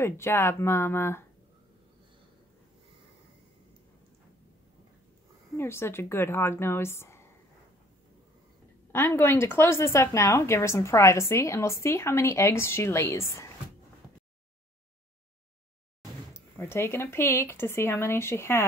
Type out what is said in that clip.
Good job, Mama. You're such a good hognose. I'm going to close this up now, give her some privacy, and we'll see how many eggs she lays. We're taking a peek to see how many she